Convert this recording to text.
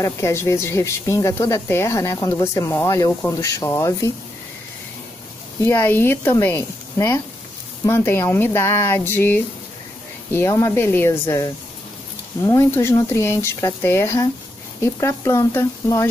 Porque às vezes respinga toda a terra, né? Quando você molha ou quando chove. E aí também, né? Mantém a umidade e é uma beleza. Muitos nutrientes para a terra e para a planta, lógico.